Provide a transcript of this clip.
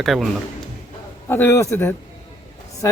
काय बोलणार? आता व्यवस्थित आहेत.